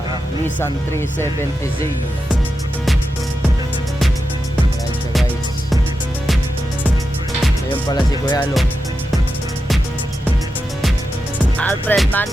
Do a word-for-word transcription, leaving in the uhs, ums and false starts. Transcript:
Nissan three seventy Z. Ayan siya guys. Ayun pala si Kuya Lo. Alfred Man.